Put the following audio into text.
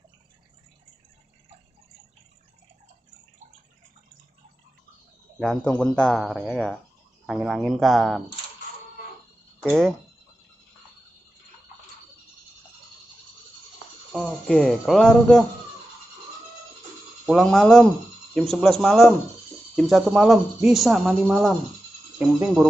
Gantung bentar ya gak, angin-angin kan. Oke. Oke, kelar udah. Pulang malam, jam 11 malam, jam 1 malam, bisa mandi malam. Yang penting buru.